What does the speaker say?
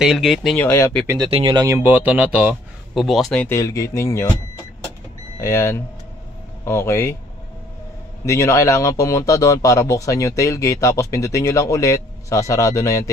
Tailgate ninyo, ayan, pipindutin nyo lang yung button na to. Bubukas na yung tailgate ninyo. Ayan. Okay. Hindi nyo na kailangan pumunta doon para buksan yung tailgate. Tapos pindutin nyo lang ulit, sasarado na yung